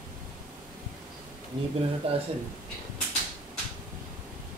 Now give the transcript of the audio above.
Ngipin na sa taas yan.